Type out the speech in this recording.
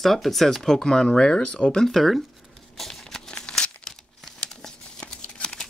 Up, it says Pokemon Rares, open third.